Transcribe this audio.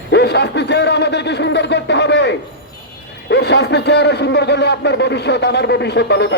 এই স্বাস্থ্য চেহারা আমাদেরকে সুন্দর করতে হবে। এই স্বাস্থ্যের চেহারা সুন্দর করলে আপনার ভবিষ্যৎ, আমার ভবিষ্যৎ ভালো।